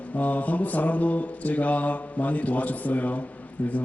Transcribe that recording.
한국 사람도 제가 많이 도와줬어요. 그래서.